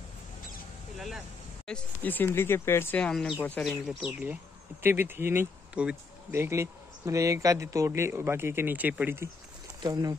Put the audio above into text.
इस इमली के पेड़ से हमने बहुत सारे इमली तोड़ लिए, इतनी भी थी नहीं तो भी देख ली, मतलब एक आधी तोड़ ली और बाकी के नीचे ही पड़ी थी तो हमने।